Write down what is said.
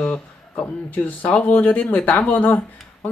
cộng trừ 6V cho đến 18V thôi.